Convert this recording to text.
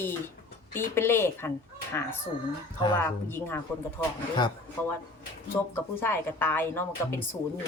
ตีเป็นเลขหั่น50เพราะว่าผู้หญิงหาคนก็ท้องเด้ ครับ เพราะว่าศพกับผู้ชายก็ตายเนาะมันก็เป็นศูนย์อยู่